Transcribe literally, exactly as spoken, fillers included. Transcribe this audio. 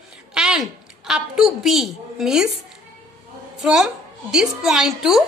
And up to B means from this point to.